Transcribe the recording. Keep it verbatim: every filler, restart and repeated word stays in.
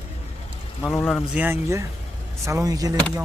Balonlarimiz yangi. Salonga keladigan.